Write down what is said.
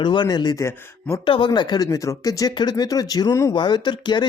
પડવાને લીધે મોટાભાગના ખેડૂત મિત્રો કે જે ખેડૂત મિત્રો જીરુંનું વાવેતર ક્યારે